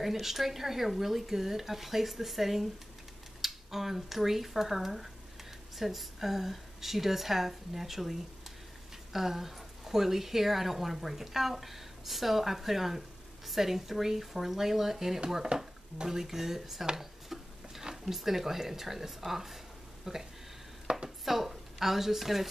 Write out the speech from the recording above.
And it straightened her hair really good. I placed the setting on 3 for her since she does have naturally coily hair. I don't want to break it out. So I put on setting 3 for Layla and it worked really good. So I'm just gonna go ahead and turn this off. Okay, so I was just gonna